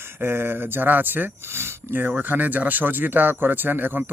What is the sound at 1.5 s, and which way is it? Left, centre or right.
Speech, right.